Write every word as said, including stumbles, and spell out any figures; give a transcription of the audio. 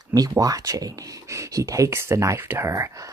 Me watching. He takes the knife to her.